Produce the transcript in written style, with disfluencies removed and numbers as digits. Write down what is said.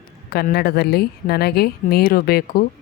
ಕನ್ನಡದಲ್ಲಿ ನನಗೆ ನೀರು ಬೇಕು.